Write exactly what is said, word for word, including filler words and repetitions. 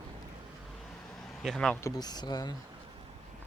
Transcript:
Jechałem autobusem.